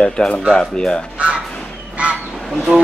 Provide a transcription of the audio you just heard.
Udah lengkap ya. Untuk